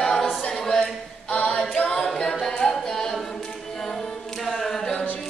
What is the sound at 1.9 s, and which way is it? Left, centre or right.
Music, centre.